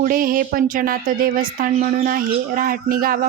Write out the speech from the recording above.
पुढे हे पंचनाथ देवस्थान म्हणून आहे. रहाटणी गावा.